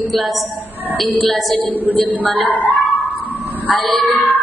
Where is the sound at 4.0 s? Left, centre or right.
Left.